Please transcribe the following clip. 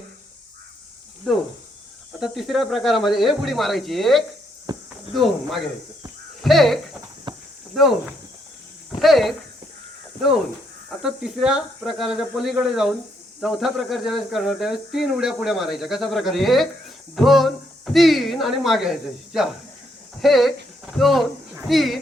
दोन. आता तिसऱ्या प्रकारामध्ये एक उडी मारायची, एक, दोन, मागे यायचं, एक, दोन, एक, दोन. आता तिसऱ्या प्रकाराच्या पलीकडे जाऊन चौथ्या प्रकार ज्यावेळेस करणार त्यावेळेस तीन उड्या पुढे मारायच्या. कशा प्रकारे? एक, दोन, तीन आणि मागे यायचं, चार, एक, दोन, तीन.